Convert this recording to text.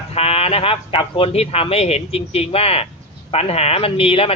ทธานะครับ กับคนที่ทำให้เห็นจริง ๆ ว่าปัญหามันมีแล้วมัน